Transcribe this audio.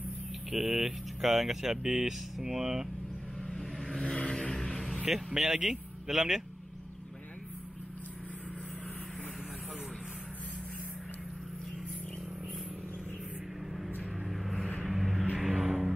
Okey, tekan kasi habis semua. Okey, banyak lagi dalam dia? Banyak lagi. Cuma separuh ni.